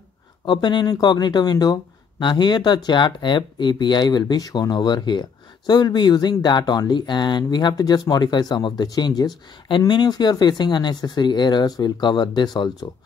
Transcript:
Open an incognito window. Now here the ChatApp API will be shown over here. So we'll be using that only, and we have to just modify some of the changes, and many of you are facing unnecessary errors. We'll cover this also.